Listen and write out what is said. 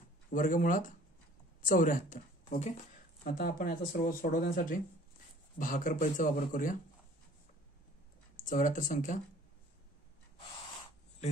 वर्गमुळात 74. ओके, आता आपण याचा सर्व सोडवण्यासाठी भागाकार पद्धतीचा वापर करूया. 74 संख्या.